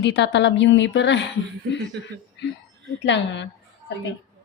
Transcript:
Hindi tatalab yung nipper eh. Wait lang ha. Sige.